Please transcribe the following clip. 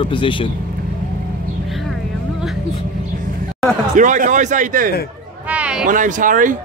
Position? Harry, I'm not. You right, guys? How you doing? Hey. My name's Harry.